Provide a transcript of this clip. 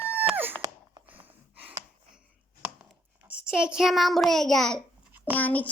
Çiçek, hemen buraya gel. Yani.